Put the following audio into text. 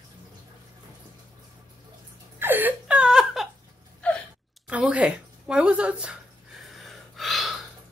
I'm okay. Why was that?